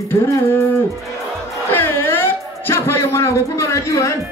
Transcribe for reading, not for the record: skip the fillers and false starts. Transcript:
Tu. Chapa hiyo mwanangu, kumbe unajua eh?